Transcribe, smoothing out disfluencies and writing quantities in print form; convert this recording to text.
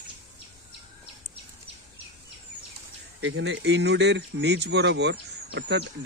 এখানে এই নোডের নিচ বরাবর অর্থাৎ